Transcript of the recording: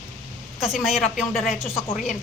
Kasi mahirap yung diretso sa kuryente.